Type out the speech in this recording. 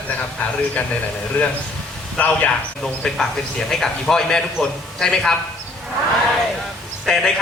นะครับหารือกันในหลาย ๆ เรื่อง เราอยากลงเป็นปากเป็นเสียงให้กับอีพ่ออีแม่ทุกคนใช่ไหมครับ แต่ใน